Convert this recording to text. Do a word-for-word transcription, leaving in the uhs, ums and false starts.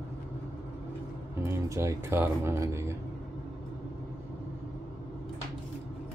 N جای کار من دیگه.